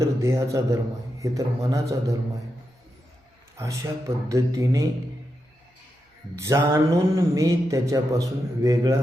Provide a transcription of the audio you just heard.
तर देहाचा धर्म आहे, हे तर मनाचा धर्म आहे. अशा पद्धतीने जाणून मी त्याच्यापासून वेगळा.